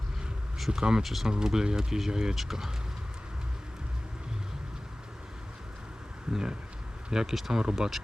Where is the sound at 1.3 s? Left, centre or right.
Right.